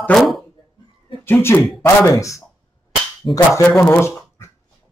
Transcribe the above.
Então, Tintim, parabéns. Um café conosco.